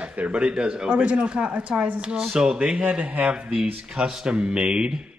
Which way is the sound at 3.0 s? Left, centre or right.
Right.